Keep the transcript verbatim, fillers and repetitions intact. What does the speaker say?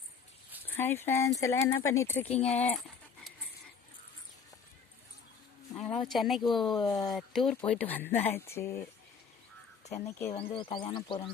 Hi friends, எல்லாம் என்ன பண்ணிகிட்ருக்கீங்க? நாங்களாம் சென்னைக்கு டூர் போயிட்டு வந்தாச்சு. சென்னைக்கு வந்து கல்யாணம் போகிறோன்னு.